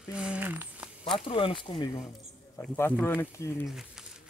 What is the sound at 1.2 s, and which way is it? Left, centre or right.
Speech, left.